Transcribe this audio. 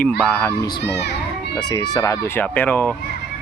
Simbahan mismo kasi sarado siya. Pero